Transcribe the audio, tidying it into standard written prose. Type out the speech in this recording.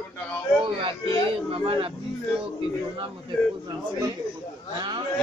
oyo accueillir mama na biso, que son âme repose en paix.